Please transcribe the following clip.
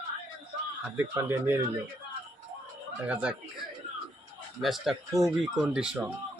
হার্দিক পান্ডিয়া নিয়ে নিল। দেখা যাক, ম্যাচটা খুবই কন্ডিশন।